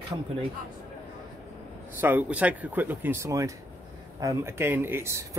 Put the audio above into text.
Company. So we'll take a quick look inside. Again, it's